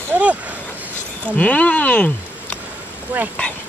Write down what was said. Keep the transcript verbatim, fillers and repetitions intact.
Uhm. Quê.